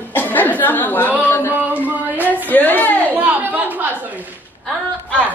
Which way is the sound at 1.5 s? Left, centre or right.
Centre.